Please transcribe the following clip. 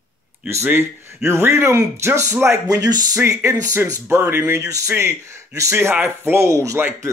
You see? You read them just like when you see incense burning and you see how it flows like this.